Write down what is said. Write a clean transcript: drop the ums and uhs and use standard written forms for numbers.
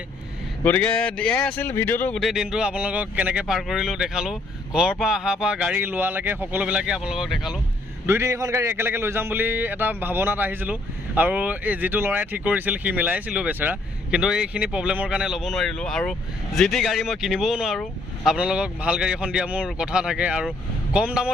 গতিকে এয়াই আছিল ভিডিঅ'টো। গোটেই দিনটো আপোনালোকক কেনেকৈ পাৰ কৰিলোঁ দেখালোঁ, ঘৰৰ পৰা অহাৰ পৰা গাড়ী লোৱালৈকে সকলোবিলাকে আপোনালোকক দেখালোঁ। দুই তিনিখন গাড়ী একেলগে লৈ যাম বুলি এটা ভাৱনাত আহিছিলোঁ আৰু এই যিটো ল'ৰাই ঠিক কৰিছিল সি মিলাইছিলোঁ বেচেৰা, কিন্তু এইখিনি প্ৰব্লেমৰ কাৰণে ল'ব নোৱাৰিলোঁ। আৰু যি টি গাড়ী মই কিনিবও নোৱাৰোঁ, আপোনালোকক ভাল গাড়ী এখন দিয়া মোৰ কথা থাকে আৰু কম দামত।